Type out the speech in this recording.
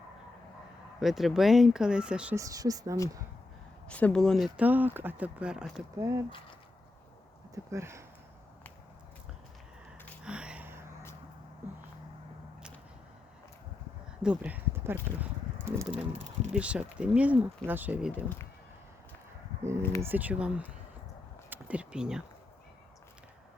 Витребенькалися, щось нам все було не так, а тепер, а тепер, а тепер. Ай. Добре, тепер не будемо більше оптимізму в наше відео. Зичу вам терпіння.